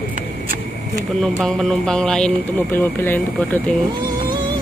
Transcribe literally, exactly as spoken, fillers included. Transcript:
Penumpang-penumpang lain itu, mobil-mobil lain tuh podo tengok.